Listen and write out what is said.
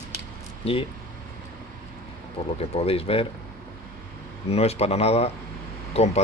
Y por lo que podéis ver, no es para nada compatible.